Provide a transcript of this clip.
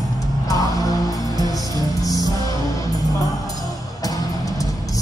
I missed it so much.